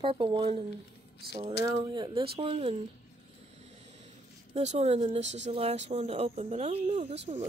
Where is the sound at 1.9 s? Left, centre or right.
Centre.